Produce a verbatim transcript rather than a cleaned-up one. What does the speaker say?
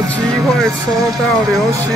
机会抽到流星。